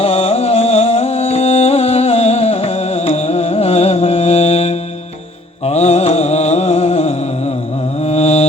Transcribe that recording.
ಆ.